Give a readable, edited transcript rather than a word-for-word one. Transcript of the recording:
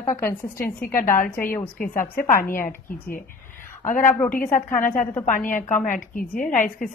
का कंसिस्टेंसी का दाल चाहिए उसके हिसाब से पानी ऐड कीजिए। अगर आप रोटी के साथ खाना चाहते हैं तो पानी कम ऐड कीजिए, राइस के।